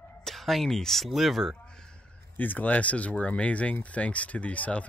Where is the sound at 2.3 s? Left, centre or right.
Left.